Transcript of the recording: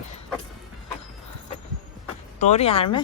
Doğru yer mi?